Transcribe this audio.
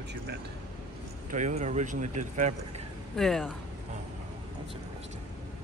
What you meant. Toyota originally did fabric. Yeah. Oh, that's interesting.